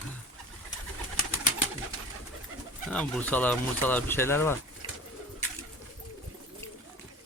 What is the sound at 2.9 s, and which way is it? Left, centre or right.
Speech, centre.